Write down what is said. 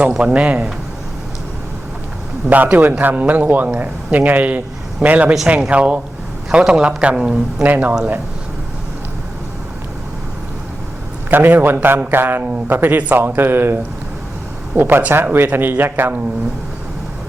ส่งผลแน่ บาปที่คนทำไม่ต้องห่วงยังไงแม้เราไม่แช่งเขาเขาก็ต้องรับกรรมแน่นอนแหละ กรรมที่ให้ผลตามการประเภทที่สองคือ อุปชเวทนียกรรม